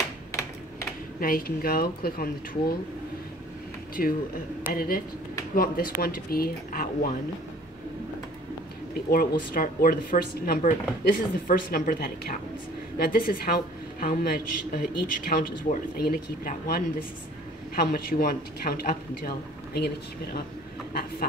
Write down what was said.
Now you can go click on the tool to edit it. You want this one to be at 1, or it will start, or the first number, this is the first number that it counts. Now this is how much each count is worth. I'm going to keep it at 1, and this is how much you want to count up until. I'm going to keep it up at 5.